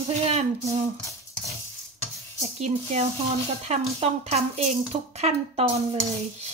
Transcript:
เพื่อน จะกินแจ่วฮ้อนก็ต้องทำเองทุกขั้นตอนเลย